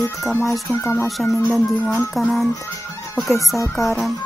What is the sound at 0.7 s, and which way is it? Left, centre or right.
Speech, left.